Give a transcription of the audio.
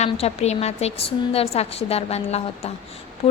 आमच्या प्रेमाचा एक सुंदर साक्षीदार बनला होता.